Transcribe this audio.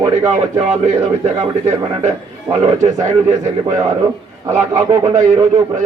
మోడీగా వచ్చేవాళ్ళు, ఏదో విద్యా కమిటీ చైర్మన్ అంటే వాళ్ళు వచ్చే సైన్లు చేసి వెళ్ళిపోయేవారు. అలా కాకోకుండా ఈరోజు ప్రజా